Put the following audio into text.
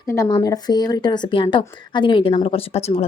എന്റെ അമ്മാമ്മയുടെ ഫേവറേറ്റ് റെസിപ്പിയാണ് കേട്ടോ. അതിനുവേണ്ടി നമ്മൾ കുറച്ച് പച്ചമുളക്.